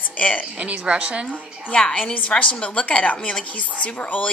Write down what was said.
It. And he's Russian? Yeah, and he's Russian, but look at him. I mean, like, he's super old.